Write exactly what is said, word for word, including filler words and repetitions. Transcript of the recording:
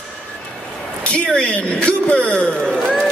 Kieran Cooper.